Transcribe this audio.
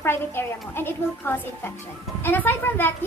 Private area mo and it will cause infection. And aside from that,